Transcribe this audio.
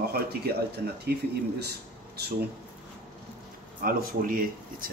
Nachhaltige Alternative eben ist zu Alufolie etc.